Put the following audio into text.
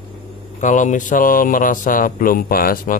Kalau misal merasa belum pas,